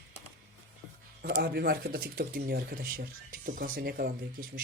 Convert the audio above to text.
Abim arkada TikTok dinliyor arkadaşlar. TikTok kanserine yakalandı. Geçmiş.